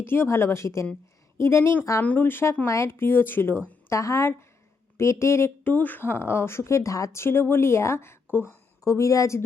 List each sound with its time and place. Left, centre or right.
0.0 s speech: left
2.0 s speech: left
3.8 s speech: left
5.6 s speech: left
8.8 s a woman's voice: left